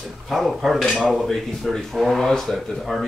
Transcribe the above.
Part of the model of 1834 was that the army.